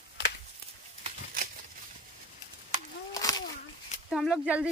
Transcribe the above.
तो हम लोग जल्दी।